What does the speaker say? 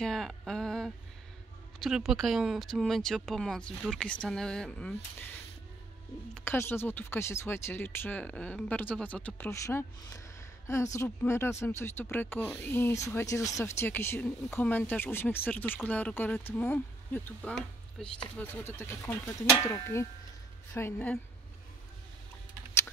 Które błagają w tym momencie o pomoc. Zbiórki stanęły. Każda złotówka się, słuchajcie, liczy. Bardzo Was o to proszę. Zróbmy razem coś dobrego i słuchajcie, zostawcie jakiś komentarz, uśmiech, serduszko dla algorytmu YouTube'a. 22 zł, taki komplet niedrogi, fajny.